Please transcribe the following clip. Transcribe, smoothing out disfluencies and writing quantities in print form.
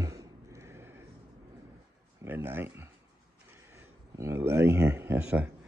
Midnight. Move out of here. That's a